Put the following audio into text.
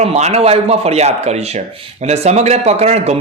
માનવ આયોગમાં ફરિયાદ કરી છે અને સમગ્ર પ્રકરણ.